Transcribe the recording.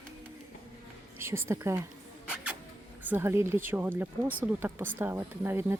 Щось таке. Взагалі для чого? Для посуду так поставити, навіть не.